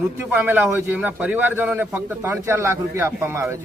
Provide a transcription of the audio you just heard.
મૃત્યુ પામેલા હોય છે, એમના પરિવારજનોને ફક્ત 3-4 લાખ રૂપિયા આપવામાં આવે છે.